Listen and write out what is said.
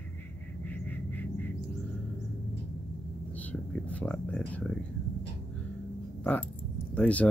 It's a bit flat there too. But these